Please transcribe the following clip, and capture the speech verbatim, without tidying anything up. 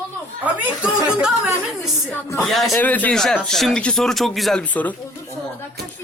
Abi ilk doğduğunda ama emin misin? Evet gençler, şimdiki soru çok güzel bir soru.